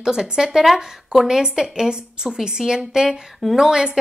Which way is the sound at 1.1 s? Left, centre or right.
Centre.